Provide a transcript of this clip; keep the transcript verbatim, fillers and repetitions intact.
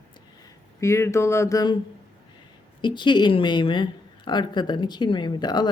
Bir doladım. İki ilmeğimi arkadan iki ilmeğimi de alarak.